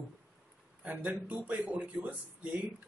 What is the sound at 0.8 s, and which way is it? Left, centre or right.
Speech, right.